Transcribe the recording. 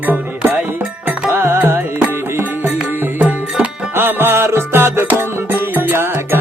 মরি high high রে। আমার উস্তাদ বন্দিয়া।